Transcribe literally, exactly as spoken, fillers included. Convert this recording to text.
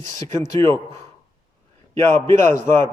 Sıkıntı yok. Ya biraz daha.